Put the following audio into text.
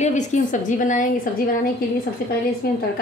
अब इसकी हम सब्जी बनाएंगे। सब्जी बनाने के लिए सबसे पहले इसमें हम तड़का।